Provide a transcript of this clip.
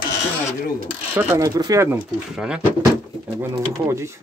Trzymaj drugą. Czekaj, najpierw jedną puszczę, nie? Jak będą wychodzić.